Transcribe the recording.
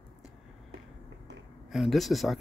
And this is